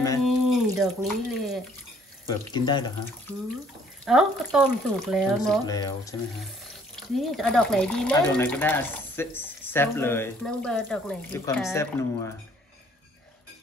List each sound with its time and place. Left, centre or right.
0.0 s a sound: centre
0.5 s speech: centre
2.2 s speech: centre
4.0 s speech: centre